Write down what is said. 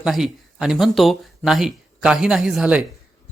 नाही आणि म्हणतो, नाही, काही नाही झालंय.